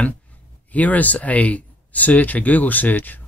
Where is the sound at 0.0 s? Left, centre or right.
Left.